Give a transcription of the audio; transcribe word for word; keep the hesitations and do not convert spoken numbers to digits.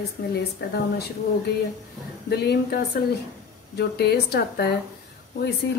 इसमें लेस पैदा होना शुरू हो गई है। दलीम का असल जो टेस्ट आता है वो इसी।